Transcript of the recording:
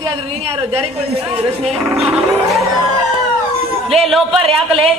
ಆದ್ರೂ ನೀನ್ ಯಾರು ಜಾರಿ ರಶ್ಮಿ? ಲೇ ಲೋಪರ್, ಯಾಕಲೇ?